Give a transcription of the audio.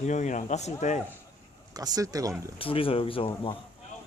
진영이랑 깠을 때. 깠을 때가 언제야? 둘이서 여기서 막.